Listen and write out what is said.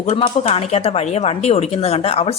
Google map കാണിക്കാത്ത വഴിയെ വണ്ടി ഓടിക്കുന്നത് കണ്ട് അവൾ.